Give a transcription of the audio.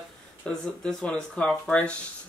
This one is called Fresh.